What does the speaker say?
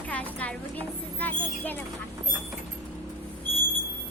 Arkadaşlar, bugün sizlerle gene parktayız.